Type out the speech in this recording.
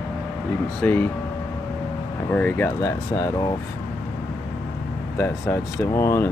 You can see I've already got that side off. That side's still on, and